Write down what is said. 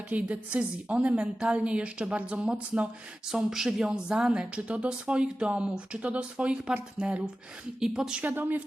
Takiej decyzji. One mentalnie jeszcze bardzo mocno są przywiązane, czy to do swoich domów, czy to do swoich partnerów i podświadomie.